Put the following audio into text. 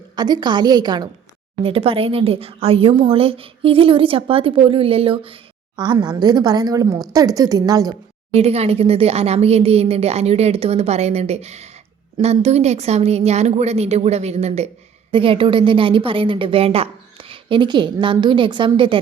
അത് കാലിയായി കാണും. എന്നിട്ട് പറയുന്നുണ്ട്, അയ്യോ മോളെ, ഇതിലൊരു ചപ്പാത്തി പോലും ഇല്ലല്ലോ. ആ നന്ദു എന്ന് പറയുന്നവൾ മൊത്തം എടുത്ത് തിന്നാളഞ്ഞു. പിന്നീട് കാണിക്കുന്നത് അനാമിക എന്ത് ചെയ്യുന്നുണ്ട്, അനിയുടെ അടുത്ത് വന്ന് പറയുന്നുണ്ട്, നന്ദുവിന്റെ എക്സാമിന് ഞാനും കൂടെ നിന്റെ കൂടെ വരുന്നുണ്ട്. ഇത് കേട്ട ഉടൻ തന്നെ അനി പറയുന്നുണ്ട്, വേണ്ട, എനിക്ക് നന്ദുവിന്റെ എക്സാമിന്റെ.